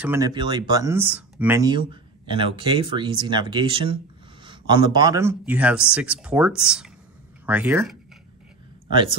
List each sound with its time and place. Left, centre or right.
0.0 s speech: centre